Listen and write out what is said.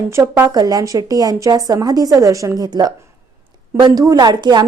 अंचप्पा कल्याण शेट्टी यांच्या समाधीचं दर्शन घेतलं. बंधू लाडके.